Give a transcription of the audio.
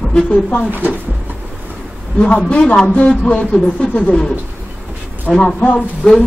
We say thank you. You have been our gateway to the citizenry and have helped bring